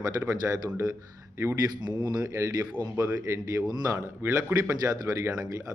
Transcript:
മറ്റൊരു പഞ്ചായത്തുണ്ട്. UDF 3, LDF 9, NDA 1 ആണ്. വിളക്കുടി പഞ്ചായത്തിൽ വരികയാണെങ്കിൽ.